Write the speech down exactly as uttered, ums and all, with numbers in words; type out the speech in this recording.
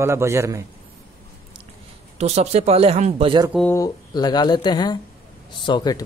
वाला बजर में। तो सबसे पहले हम बजर को लगा लेते हैं सॉकेट।